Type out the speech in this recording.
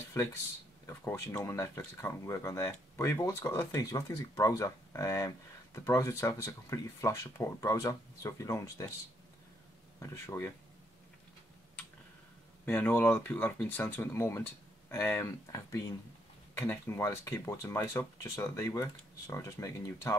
Netflix, of course, your normal Netflix account will work on there. But you've also got other things. You've got things like browser. The browser itself is a completely Flash supported browser. So if you launch this, I'll just show you. I mean, I know a lot of the people that have been selling to at the moment have been connecting wireless keyboards and mice up just so that they work. So I'll just make a new tab.